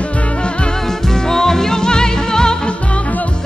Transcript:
Oh, eu ai, toca, toca o.